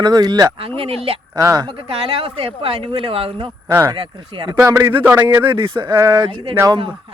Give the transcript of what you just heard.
അങ്ങനൊന്നും ഇല്ല. അങ്ങനില്ല. നമുക്ക് കാലാവസ്ഥ എപ്പോ അനുകൂലമാകുന്നു അപ്പോഴാ കൃഷി ഇപ്പൊ നമ്മൾ ഇത് തുടങ്ങിയത് നവംബർ.